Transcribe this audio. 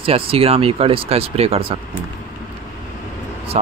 से 80 ग्राम एकड़ इसका स्प्रे कर सकते हैं।